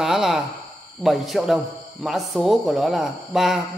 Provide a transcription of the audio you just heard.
Giá là 7 triệu đồng, mã số của nó là 3.